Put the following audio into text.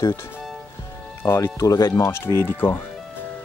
Állítólag egymást védik a